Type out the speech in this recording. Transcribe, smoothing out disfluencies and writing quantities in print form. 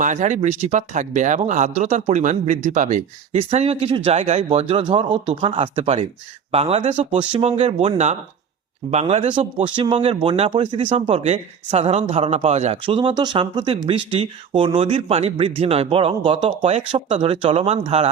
মাঝারি বৃষ্টিপাত থাকবে এবং আর্দ্রতার পরিমাণ বৃদ্ধি পাবে। স্থানীয় কিছু জায়গায় বজ্রঝড় ও তুফান আসতে পারে। বাংলাদেশ ও পশ্চিমবঙ্গের বন্যা পরিস্থিতি সম্পর্কে সাধারণ ধারণা পাওয়া যাক। শুধুমাত্র সাম্প্রতিক বৃষ্টি ও নদীর পানি বৃদ্ধি নয়, বরং গত কয়েক সপ্তাহ ধরে চলমান ধারা।